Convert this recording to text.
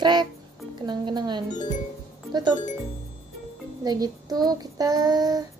Krek, kenang-kenangan. Tutup. Udah gitu kita.